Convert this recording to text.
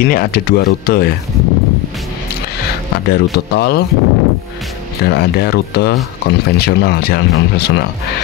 Ini ada dua rute ya. Ada rute tol dan ada rute konvensional, jalan konvensional.